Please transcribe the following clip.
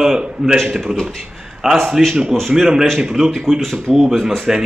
млечните продукти. Аз лично консумирам млечни продукти, които са полуобезмаслени.